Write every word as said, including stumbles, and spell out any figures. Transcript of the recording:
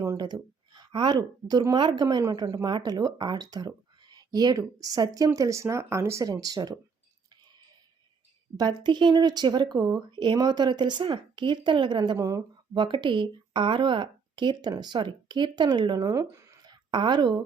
ఉండదు. ఆరు, దుర్మార్గమైనటువంటి మాటలు ఆడుతారు. ఏడు, సత్యం తెలిసినా అనుసరించరు. భక్తిహీనులు చివరకు ఏమవుతారో తెలుసా? కీర్తనల గ్రంథము ఒకటి ఆరో కీర్తన సారీ కీర్తనల్లోనూ ఆరు.